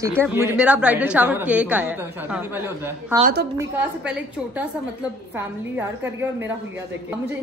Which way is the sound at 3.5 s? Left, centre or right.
Centre.